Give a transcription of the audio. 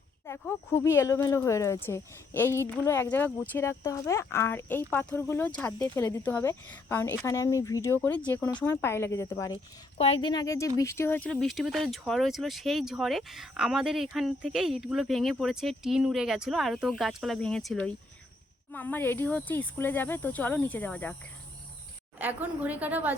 দেখো খুবই এলোমেলো হয়ে রয়েছে। এই ইটগুলো এক জায়গায় গুছিয়ে রাখতে হবে, আর এই পাথরগুলো ঝাড় দিয়ে ফেলে দিতে হবে, কারণ এখানে আমি ভিডিও করি, যে কোনো সময় পায়ে লেগে যেতে পারে। কয়েকদিন আগে যে বৃষ্টি হয়েছিল, বৃষ্টির ভিতরে ঝড় হয়েছিল, সেই ঝড়ে আমাদের এখান থেকে ইটগুলো ভেঙে পড়েছে, টিন উড়ে গেছিলো, আরও তো গাছপালা ভেঙেছিলোই। মাম্মা রেডি হচ্ছে, স্কুলে যাবে, তো চলো নিচে যাওয়া যাক। এখন ঘড়ি কাটা বাজে।